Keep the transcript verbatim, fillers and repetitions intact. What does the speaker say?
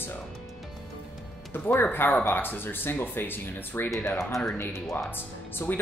So. The Boyer Powerboxes are single-phase units rated at a hundred eighty watts, so we